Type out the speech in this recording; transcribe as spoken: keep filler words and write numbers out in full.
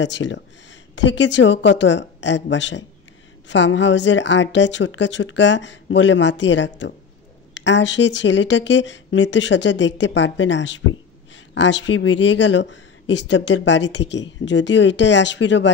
ছিল, থেকেছেও কত এক বাসায়। ফার্ম হাউসের আড্ডায় ছোটকা ছোটকা বলে মাতিয়ে রাখত। আর সেই ছেলেটাকে মৃত্যুসজ্জা দেখতে পারবে না আশফি। আশফি বেরিয়ে গেল স্তব্ধের বাড়ি থেকে, যদিও এটাই আশফিরও বাড়ি।